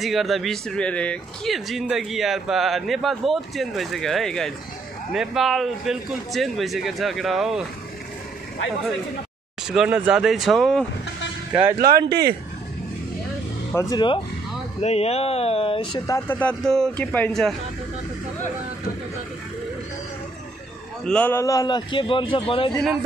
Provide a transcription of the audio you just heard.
गर्दा 20 रुपियाँ रे। के जिन्दगी यार बा। नेपाल बहुत चेन्ज भइसक्यो है गाइज, नेपाल बिल्कुल चेन्ज भइसकेको छ केटा हो। गर्न जाँदैछौँ गाइज। ल आन्टी, हजुर हो। ल यहाँ यसो तातो तातो के पाइन्छ? ल ल ल ल, के बन्छ बनाइदिनु नि।